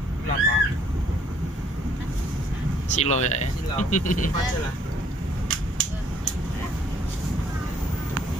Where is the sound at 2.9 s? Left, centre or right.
Centre.